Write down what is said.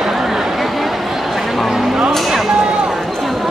Đó là ca hát và Nam Anh muốn là mình theo.